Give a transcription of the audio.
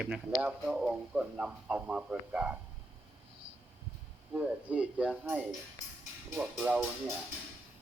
นะครับ แล้วพระองค์ก็นำเอามาประกาศ เพื่อที่จะให้ พวกเราเนี่ย